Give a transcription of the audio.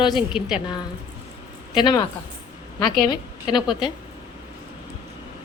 రోజు ఇంకింతేనా? తినమాక, నాకేమి తినకపోతే.